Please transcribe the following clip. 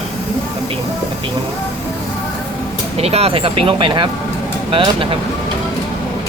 สปริงสปริง ทีนี้ก็ใส่สปริงลงไปนะครับ เปิ๊บนะครับ